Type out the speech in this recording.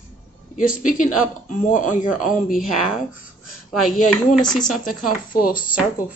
You're speaking up more on your own behalf. Like, yeah, you want to see something come full circle.